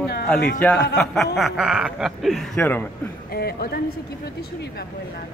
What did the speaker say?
Αλήθεια. Χαίρομαι. Όταν είσαι Κύπρο, τι σου λείπει από Ελλάδα;